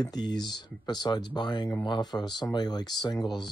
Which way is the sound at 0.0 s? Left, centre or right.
Centre.